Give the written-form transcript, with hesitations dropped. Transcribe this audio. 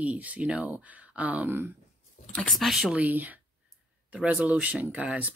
You know, especially the resolution, guys.